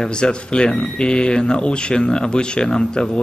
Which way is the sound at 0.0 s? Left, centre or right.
Centre.